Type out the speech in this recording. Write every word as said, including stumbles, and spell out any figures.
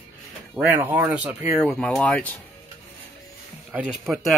Ran a harness up here with my lights. I just put that.